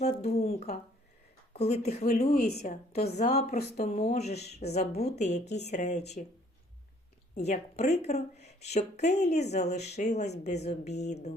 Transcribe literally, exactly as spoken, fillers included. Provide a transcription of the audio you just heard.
Думка. Коли ти хвилюєшся, то запросто можеш забути якісь речі. Як прикро, що Келі залишилась без обіду.